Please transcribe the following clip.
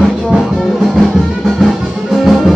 (no speech)